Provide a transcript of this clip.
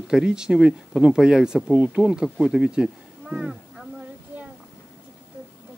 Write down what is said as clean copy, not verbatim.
Коричневый, потом появится полутон какой-то, видите. Мам, а может я